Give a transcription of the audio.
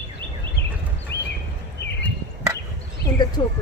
In the tube.